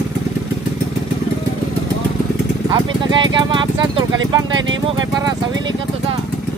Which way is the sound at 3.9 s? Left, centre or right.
Right.